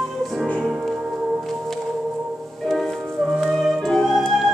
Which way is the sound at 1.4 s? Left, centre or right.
Centre.